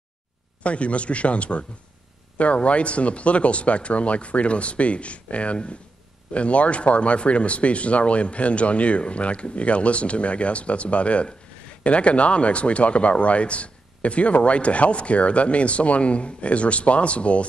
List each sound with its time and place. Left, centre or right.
0.7 s speech: left